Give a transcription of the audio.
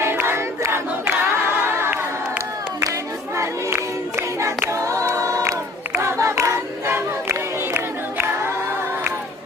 మంత్రముగా నన్ను స్మరించినచో భవబంధము తీరునుగా.